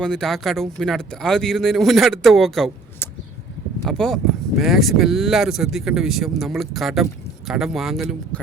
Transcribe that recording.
വന്നിട്ട് ആ കടവും പിന്നെ അടുത്ത അത് തീരുന്നതിന് മുന്നേ അടുത്ത പോക്കാവും. അപ്പോൾ മാക്സിമം എല്ലാവരും ശ്രദ്ധിക്കേണ്ട വിഷയം, നമ്മൾ കടം വാങ്ങലും.